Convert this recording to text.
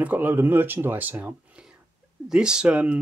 They've got a load of merchandise out. This